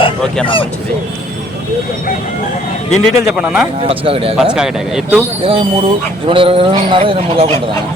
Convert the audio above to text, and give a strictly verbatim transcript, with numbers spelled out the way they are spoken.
Okay అన్న, మంచిది. దీని డీటెయిల్ చెప్పండి అన్న. పచ్చకాగ. పచ్చకాగ ఎత్తు? ఇరవై మూడు, ఇరవై ఇరవై రెండున్నర, ఇరవై మూడు లోపల ఉంటుంది అన్న.